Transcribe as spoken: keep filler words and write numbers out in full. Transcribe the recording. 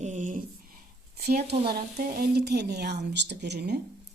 Fiyat olarak da elli T L'ye almıştık ürünü.